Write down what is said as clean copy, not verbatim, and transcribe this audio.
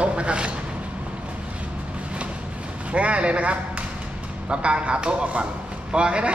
ต๊ะนะครับ ง่ายๆเลยนะครับ เรากางขาโต๊ะออกก่อน พอให้ได้